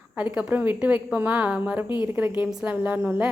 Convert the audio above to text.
அதுக்கப்புறம் விட்டு வைப்போமா, மறுபடியும் இருக்கிற கேம்ஸ்லாம் விளாட்ணும்ல.